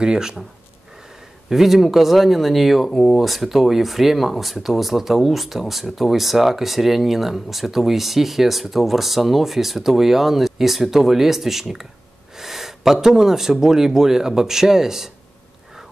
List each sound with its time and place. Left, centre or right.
0.0 s speech: centre
1.5 s speech: centre